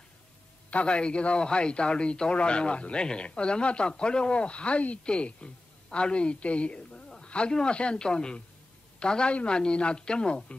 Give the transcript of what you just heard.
高い下駄を履いて歩いておられます。ね。でまたこれを履いて歩いて履きませんと、ただいまになっても。